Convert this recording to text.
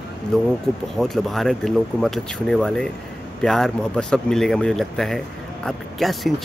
लोगों को बहुत लुभा रहे, दिलों को मतलब छूने वाले, प्यार मोहब्बत सब मिलेगा मुझे लगता है। आप क्या सीन?